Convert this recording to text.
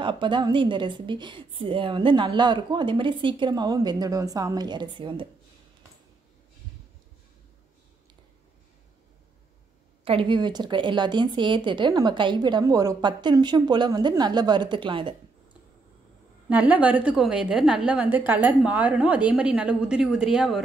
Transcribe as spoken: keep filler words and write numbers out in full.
அப்போ தான் வந்து இந்த ரெசிபி வந்து நல்லாயிருக்கும். அதே மாதிரி சீக்கிரமாகவும் வெந்துடும் சாமை அரிசி வந்து. கழுவி வச்சுருக்க எல்லாத்தையும் சேர்த்துட்டு நம்ம கைவிடாமல் ஒரு பத்து நிமிஷம் போல் வந்து நல்லா வறுத்துக்கலாம். இதை நல்லா வறுத்துக்கோங்க. இது நல்லா வந்து கலர் மாறணும். அதே மாதிரி நல்லா உதிரி உதிரியாக வரும்.